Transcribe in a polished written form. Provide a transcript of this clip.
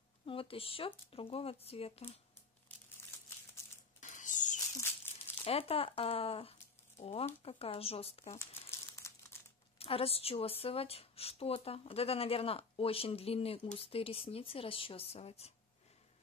Вот еще другого цвета. Это, о, какая жесткая. Расчесывать что-то. Вот это, наверное, очень длинные густые ресницы расчесывать.